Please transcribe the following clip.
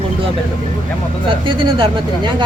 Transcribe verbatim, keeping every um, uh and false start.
കൊണ്ടുപോകാൻ പറ്റത്തില്ല. സത്യത്തിനും ധർമ്മത്തിനും ഞാൻ.